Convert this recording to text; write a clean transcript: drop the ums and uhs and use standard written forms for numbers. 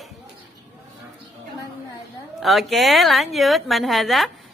Oke, lanjut. Man hadza?